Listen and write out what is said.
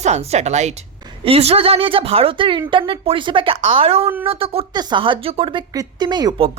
Satellite. ISRO জানিয়েছে, ভারতের internet পরিষেবাকে আরও উন্নত করতে সাহায্য করবে কৃত্রিম এই উপগ্রহ।